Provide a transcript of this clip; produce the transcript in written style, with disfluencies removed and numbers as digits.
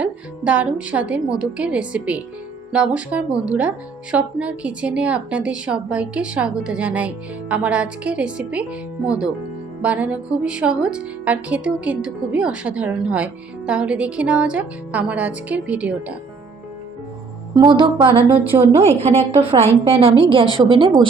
দারুণ স্বাদের মোদকের রেসিপি। নমস্কার বন্ধুরা, স্বপ্নার কিচেনে আপনাদের সবাইকে স্বাগত জানাই। আমার আজকের রেসিপি মোদক। বানানো খুবই সহজ আর খেতেও কিন্তু খুবই অসাধারণ হয়। তাহলে দেখে নেওয়া যাক আমার আজকের ভিডিওটা। মোদক বানানোর জন্য এখানে একটা ফ্রাইং প্যান আমি গ্যাস ওভেনে বসিয়ে।